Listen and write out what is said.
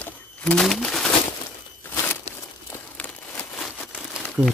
เกิด